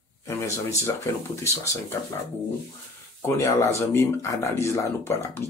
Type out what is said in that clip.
Enben zanmi m, se sa k fè nou pote 64 la pou ou. Kounye a la zanmi m, analiz la nou pral aplike.